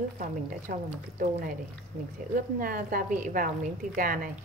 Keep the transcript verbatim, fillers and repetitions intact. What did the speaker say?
Và mình đã cho vào một cái tô này để mình sẽ ướp gia vị vào miếng thịt gà này.